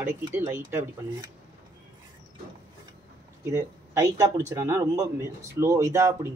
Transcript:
மடக்கிட்டு லைட்டாக இப்படி பண்ணுங்க. இது டைட்டாக பிடிச்சிடானா ரொம்ப ஸ்லோ இதாக பிடிங்க.